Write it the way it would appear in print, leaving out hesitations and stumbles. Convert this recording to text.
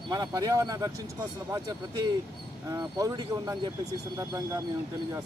మన పర్యావరణాన్ని రక్షించుకోవాల్సిన బాధ్యత ప్రతి పౌరుడికి ఉందని చెప్పేసి ఈ సందర్భంగా మేము తెలియజేస్తాం.